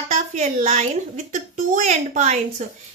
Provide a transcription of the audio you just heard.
Of a line with two end points.